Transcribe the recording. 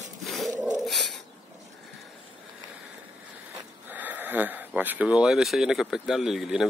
Başka bir olay da şey, yine köpeklerle ilgili. Yine.